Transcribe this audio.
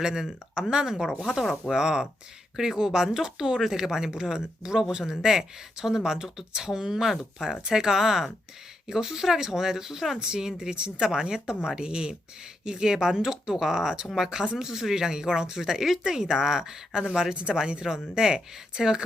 원래는 안 나는 거라고 하더라고요. 그리고 만족도를 되게 많이 물어보셨는데 저는 만족도 정말 높아요. 제가 이거 수술하기 전에도 수술한 지인들이 진짜 많이 했던 말이 이게 만족도가 정말 가슴 수술이랑 이거랑 둘 다 1등이다 라는 말을 진짜 많이 들었는데 제가 그